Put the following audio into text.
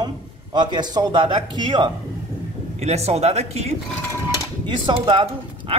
Ó, que é soldado aqui, ó. Ele é soldado aqui e soldado